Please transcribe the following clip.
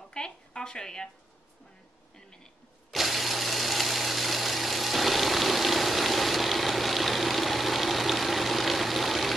Okay? I'll show you in a minute.